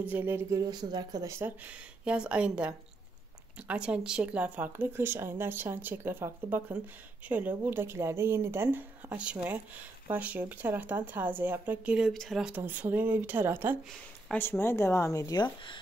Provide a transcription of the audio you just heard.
Leuzie'leri görüyorsunuz arkadaşlar. Yaz ayında açan çiçekler farklı, kış ayında açan çiçekler farklı. Bakın şöyle buradakiler de yeniden açmaya başlıyor. Bir taraftan taze yaprak geliyor, bir taraftan soluyor ve bir taraftan açmaya devam ediyor.